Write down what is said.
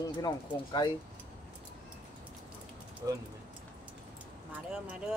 พี่น้อง โครงไก่ เอิ้น มาเด้อ มาเด้